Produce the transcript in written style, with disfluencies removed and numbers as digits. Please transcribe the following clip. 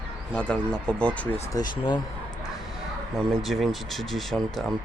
Nadal na poboczu jesteśmy. Mamy 9,3